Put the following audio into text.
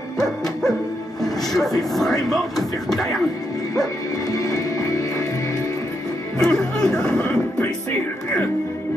Je vais vraiment te faire taire. Imbécile.